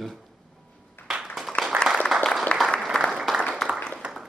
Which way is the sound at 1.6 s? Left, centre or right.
Left.